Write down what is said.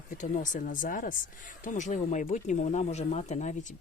Квітоносина зараз, то, можливо, в майбутньому вона може мати навіть.